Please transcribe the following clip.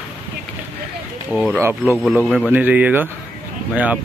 और आप लोग ब्लॉग में बने रहिएगा। मैं आप।